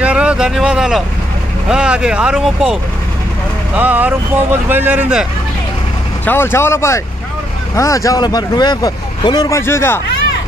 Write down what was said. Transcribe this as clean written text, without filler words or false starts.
గారు ధన్యవాదాలు. అది 6:30 6:30 బస్సు బయలుదేరింది. చావలబాయ్ చావల. మరి నువ్వేం కొల్లూరు మనిషిగా?